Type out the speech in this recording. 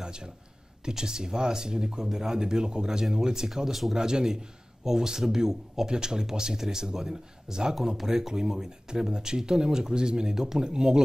Građana. Tiče se i vas i ljudi koji ovde rade, bilo kog građana na ulici, kao da su građani ovu Srbiju opljačkali poslednjih 30 godina. Zakon o poreklu imovine treba, znači i to ne može kroz izmene i dopune, moglo.